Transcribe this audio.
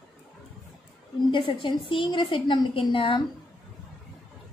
Intersection சிங்கிற set நம்மளுக்கு என்ன?